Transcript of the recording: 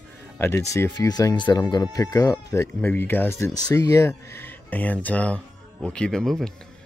I did see a few things that I'm going to pick up that maybe you guys didn't see yet, and we'll keep it moving.